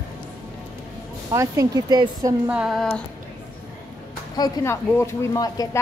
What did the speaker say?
I think if there's some coconut water, we might get that.